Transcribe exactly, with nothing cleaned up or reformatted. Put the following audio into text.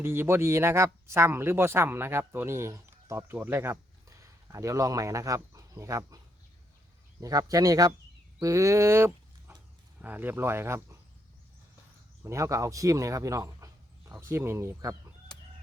ดีบ่ดีนะครับซ้ำหรือบ่ซ้ำนะครับ ตัวนี้ตอบโจทย์เลยครับ อ่าเดี๋ยวลองใหม่นะครับนี่ครับ นี่ครับแค่นี้ครับปึ๊บ อ่าเรียบร้อยครับ วันนี้เราก็เอาคีมนี่ครับพี่น้อง เอาคีมนี่หนีบครับ